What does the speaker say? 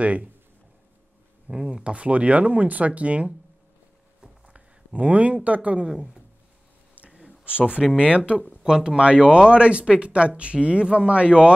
Sei. Tá floreando muito isso aqui, hein? Muita. Sofrimento, quanto maior a expectativa, maior.